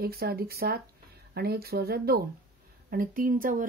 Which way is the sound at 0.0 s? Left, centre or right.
Right.